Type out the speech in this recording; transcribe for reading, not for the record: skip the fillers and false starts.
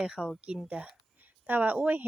ข้าวกินจ้ะ แต่ว่า โอ้ย